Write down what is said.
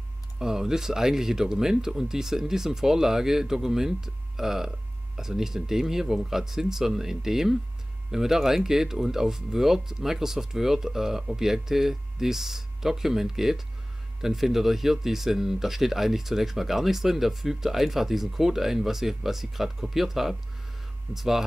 Und das ist das eigentliche Dokument und in diesem Vorlagedokument, also nicht in dem hier, wo wir gerade sind, sondern in dem, wenn man da reingeht und auf Word, Microsoft Word Objekte, this Document geht, dann findet ihr hier diesen, da steht eigentlich zunächst mal gar nichts drin, da fügt er einfach diesen Code ein, was ich gerade kopiert habe. Und zwar